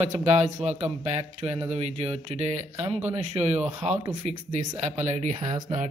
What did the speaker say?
What's up guys, welcome back to another video. Today I'm gonna show you how to fix this Apple ID has not